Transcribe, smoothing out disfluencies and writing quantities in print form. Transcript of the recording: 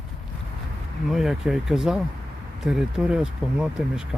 Ну, як я й казав, територія сповноти мішками.